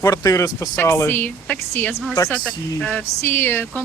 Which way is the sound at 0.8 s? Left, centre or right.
Left.